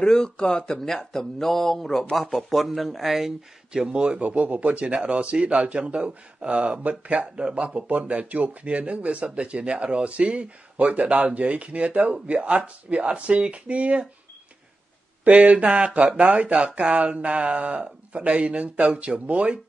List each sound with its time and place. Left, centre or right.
0.0 s speech: centre
0.7 s speech: centre
3.7 s speech: centre
15.2 s speech: right